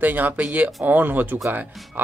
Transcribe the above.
हैं यहाँ पे ये ऑन हो चुका है।